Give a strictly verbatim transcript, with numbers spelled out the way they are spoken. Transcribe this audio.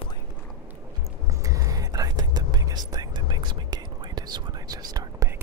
And I think the biggest thing that makes me gain weight is when I just start paying